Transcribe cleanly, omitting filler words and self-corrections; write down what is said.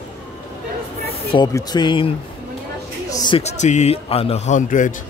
For between 60 and 100.